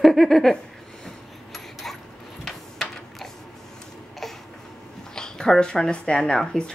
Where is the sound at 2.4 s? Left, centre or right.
Centre.